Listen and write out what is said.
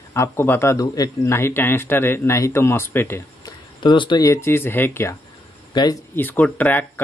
आपको बता दूं, एक ना ही ट्रांजिस्टर है ना ही तो मॉसफेट है। तो दोस्तों ये चीज़ है क्या गाइज, इसको ट्रैक।